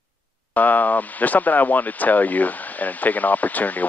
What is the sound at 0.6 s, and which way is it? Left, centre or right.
Speech, left.